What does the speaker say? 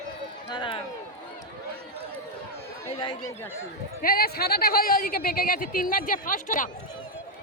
দাঁড়া, এই যাচ্ছি। হ্যাঁ, সাদাটা হয়ে ওইদিকে বেঁকে গেছে, তিনবার যে ফার্স্ট।